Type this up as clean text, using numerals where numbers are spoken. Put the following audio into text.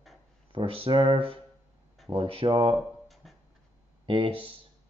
First serve, one shot, ace.